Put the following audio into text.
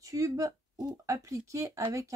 Tube ou appliqué avec